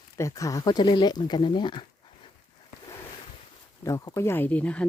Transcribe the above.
แต่ขาเขาจะเละๆเหมือนกันนะเนี่ย ดอกเขาก็ใหญ่ดีนะคะ